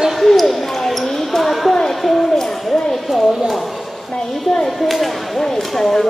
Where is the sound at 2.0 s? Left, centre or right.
Centre.